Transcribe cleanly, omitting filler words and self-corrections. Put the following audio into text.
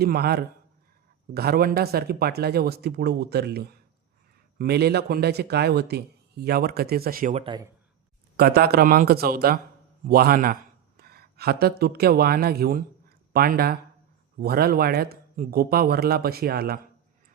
महार घारवंडासारखी पाटलाच्या वस्तीपुढे उतरली. मेलेल्या खोंडाचे काय होते यावर कथेचा शेवट आहे. कथा क्रमांक 14, वाहना. हातात तुटक्या वाहना घेऊन पांडा व्हरलवाड्यात गोपा व्हरलापाशी आला.